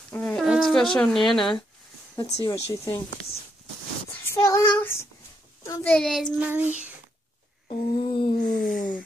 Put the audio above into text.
Alright, let's go show Nana. Let's see what she thinks. So house. Oh, it is, Mommy. Ooh.